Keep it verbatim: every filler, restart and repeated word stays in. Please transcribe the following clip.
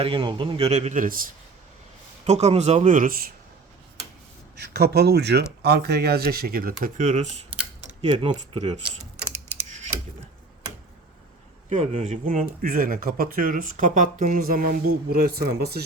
Gergin olduğunu görebiliriz. Tokamızı alıyoruz. Şu kapalı ucu arkaya gelecek şekilde takıyoruz. Yerine oturtuyoruz. Şu şekilde. Gördüğünüz gibi bunun üzerine kapatıyoruz. Kapattığımız zaman bu burasına basacak.